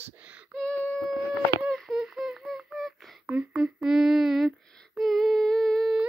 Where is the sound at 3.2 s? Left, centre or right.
Centre.